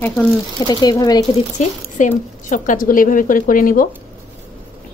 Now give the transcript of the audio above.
এখন এটাকে এইভাবে রেখে দিচ্ছি, সেম সব কাজগুলো এইভাবে করে করে নিব।